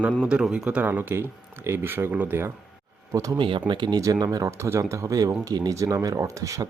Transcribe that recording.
অন্যান্যদের অভিজ্ঞতার আলোকেই এই বিষয়গুলো দেয়া। প্রথমেই আপনাকে নিজের নামের অর্থ জানতে হবে এবং কি নিজের নামের অর্থের সাথে।